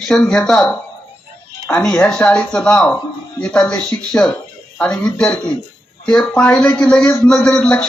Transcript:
शिक्षण घेतात आणि ह्या शाळेचं नाव, इथले शिक्षक आणि विद्यार्थी हे पाहिलं की लगेच नजरेत लक्ष.